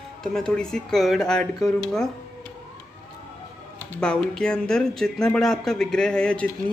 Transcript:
तो मैं थोड़ी सी कर्ड ऐड करूँगा बाउल के अंदर। जितना बड़ा आपका विग्रह है या जितनी